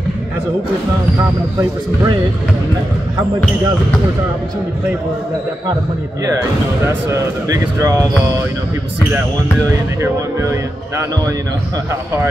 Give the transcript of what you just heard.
As a hooper, it's not uncommon to play for some bread. How much you guys look forward to our opportunity to play for that pot of money at the end? Yeah, you know, that's the biggest draw of all. You know, people see that 1 million, they hear 1 million, not knowing, you know, how hard.